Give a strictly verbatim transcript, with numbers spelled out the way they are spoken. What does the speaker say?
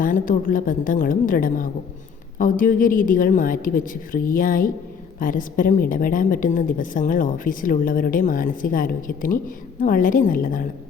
സ്ഥാനത്തോടുള്ള ബന്ധങ്ങളും ദൃഢമാകും. ഔദ്യോഗിക രീതികൾ മാറ്റിവെച്ച് ഫ്രീയായി പരസ്പരം ഇടപെടാൻ പറ്റുന്ന ദിവസങ്ങൾ ഓഫീസിലുള്ളവരുടെ മാനസികാരോഗ്യത്തിന് വളരെ നല്ലതാണ്.